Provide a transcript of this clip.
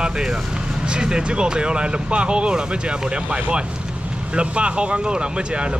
块啦，四块这五块来200块，阁有人欲食无？200块，200块敢阁有人欲食？